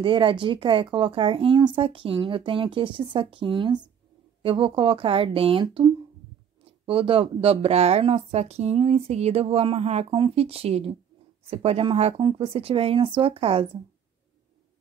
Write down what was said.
A dica é colocar em um saquinho. Eu tenho aqui estes saquinhos, eu vou colocar dentro, vou dobrar nosso saquinho e em seguida eu vou amarrar com um fitilho. Você pode amarrar com o que você tiver aí na sua casa.